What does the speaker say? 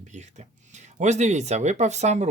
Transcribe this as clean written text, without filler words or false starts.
Бігти. Ось дивіться, випав сам.